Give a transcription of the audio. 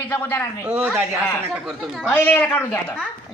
जगू देणार नाही. ओ दाजी, असं नका करतो मी. पहिले याला काढून द्या आता. हा?